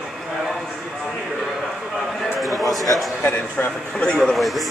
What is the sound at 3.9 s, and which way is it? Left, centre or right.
Speech, centre.